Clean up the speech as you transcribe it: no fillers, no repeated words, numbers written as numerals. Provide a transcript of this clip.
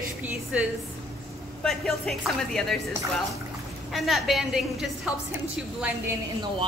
Pieces, but he'll take some of the others as well. And that banding just helps him to blend in in the water.